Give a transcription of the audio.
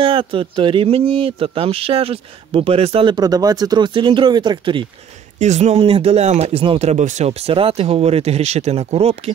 то ремні, то там ще щось, бо перестали продаватися трьохциліндрові тракторі. І знов в них дилема, і знов треба все обсирати, говорити, грішити на коробки.